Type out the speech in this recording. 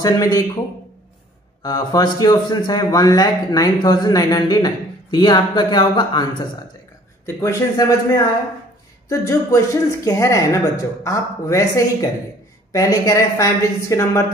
Option में देखो, first ही option है 1,09,909, तो ये आपका क्या होगा, आंसर आ जाएगा। तो क्वेश्चन समझ में आया? तो जो क्वेश्चंस कह रहे हैं ना बच्चों, आप वैसे ही करिए। पहले कह रहे हैं 5 डिजिट्स के नंबर।